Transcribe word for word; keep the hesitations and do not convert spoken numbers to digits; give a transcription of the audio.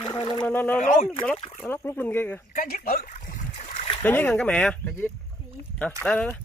Nó nó nó nó nó nó lóc nó lóc lúc lên kia kìa. Cái giết bự. Cái giết hơn cái mè. Cái giết. À, đây đây đây.